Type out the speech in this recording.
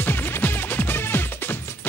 (no speech)